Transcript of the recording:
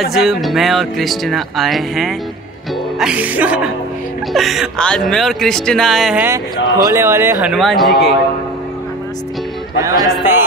आज मैं और क्रिस्टिना आए हैं। आज मैं और क्रिस्टिना आए हैं खोले वाले हनुमान जी के। नमस्ते। नमस्ते।